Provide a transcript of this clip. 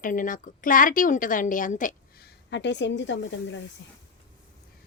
అండి, నాకు క్లారిటీ ఉంటుందండి అంతే. అటేసి 899లో వేసి.